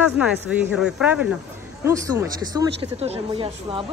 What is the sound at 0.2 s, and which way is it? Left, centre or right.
Speech, centre.